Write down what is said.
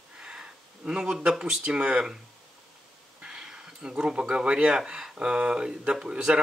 Ну вот, допустим, грубо говоря,